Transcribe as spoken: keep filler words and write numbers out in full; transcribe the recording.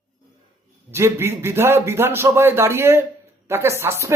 যে বিধায়ক বিধানসভায় দাঁড়িয়ে তাকে সাসপেন্ড।